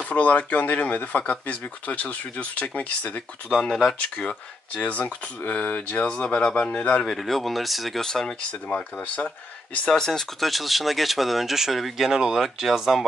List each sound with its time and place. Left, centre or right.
0.0 s speech: left
3.5 s speech: centre
7.1 s speech: centre
8.6 s speech: left
9.8 s speech: centre